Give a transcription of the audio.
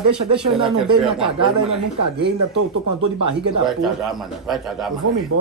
Deixa, eu ainda não dei minha cagada, ainda não caguei, ainda tô com a dor de barriga da porra. Vai cagar, mané, vai cagar, mané. Eu vou me embora.